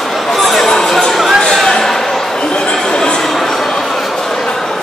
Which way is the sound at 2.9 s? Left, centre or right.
Left.